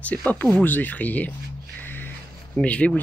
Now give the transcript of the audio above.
C'est pas pour vous effrayer, mais je vais vous